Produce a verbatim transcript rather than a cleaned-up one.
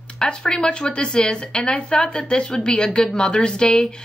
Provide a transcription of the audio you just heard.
That's pretty much what this is, and I thought that this would be a good Mother's Day.